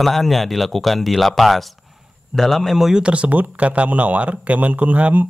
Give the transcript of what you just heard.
Pelaksanaannya dilakukan di lapas. Dalam MOU tersebut, kata Munawar, Kemenkumham